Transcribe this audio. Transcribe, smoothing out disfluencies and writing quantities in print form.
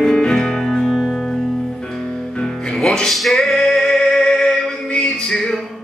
And won't you stay with me till